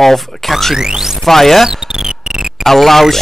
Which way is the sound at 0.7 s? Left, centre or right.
Centre.